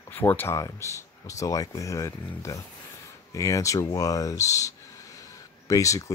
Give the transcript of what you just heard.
Four times. What's the likelihood? And the answer was basically